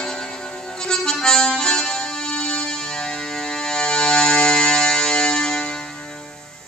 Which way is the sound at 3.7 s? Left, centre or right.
Left.